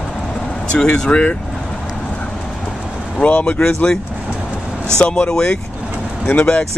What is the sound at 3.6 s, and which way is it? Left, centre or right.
Speech, centre.